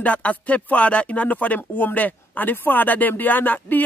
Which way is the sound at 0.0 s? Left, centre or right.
Left.